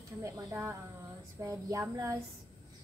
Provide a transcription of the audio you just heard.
Kamek madah supaya diam lah.